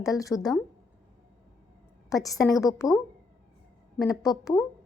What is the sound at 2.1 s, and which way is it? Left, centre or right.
Speech, centre.